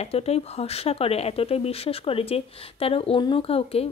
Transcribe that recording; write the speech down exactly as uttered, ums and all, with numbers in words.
এতটাই ভরসা করে, এতটাই বিশ্বাস করে যে তারা অন্য কাউকে।